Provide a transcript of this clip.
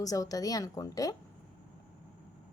Use అవుతుంది అనుకుంటే.